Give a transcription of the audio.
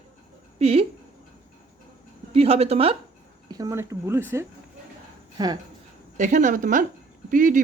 P P হবে তোমার, এখানে মনে একটু ভুল হয়েছে, হ্যাঁ, এখানে হবে তোমার পি।